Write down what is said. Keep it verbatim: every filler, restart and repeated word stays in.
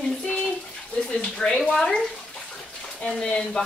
You can see this is gray water, and then behind